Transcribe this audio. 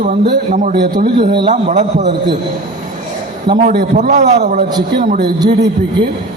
வந்து நம்மளுடைய தொழில்களை எல்லாம் வளர்ப்பதற்கு, நம்மளுடைய பொருளாதார வளர்ச்சிக்கு, நம்முடைய ஜிடிபிக்கு.